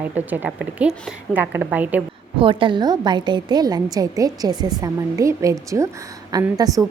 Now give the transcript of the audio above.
Night వచ్చేటప్పటికి ఇంకా అక్కడ బయటే హోటల్లో బయట అయితే లంచ్ అయితే చేసేసామండి. వెజ్ అంతా.